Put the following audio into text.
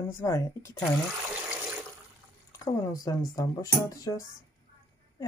Var ya, iki tane kavanozlarımızdan boşaltacağız.